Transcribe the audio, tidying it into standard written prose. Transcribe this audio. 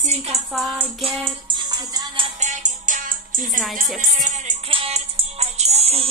Think I forget. Не знаю текст.